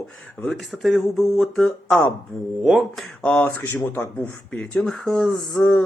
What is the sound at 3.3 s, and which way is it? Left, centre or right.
Speech, left.